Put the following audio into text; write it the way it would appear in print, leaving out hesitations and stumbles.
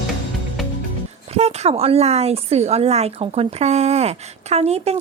แพร่ข่าวออนไลน์ สื่อออนไลน์ของคนแพร่ข่าวนี้เป็น